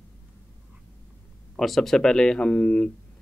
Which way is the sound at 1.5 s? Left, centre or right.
Centre.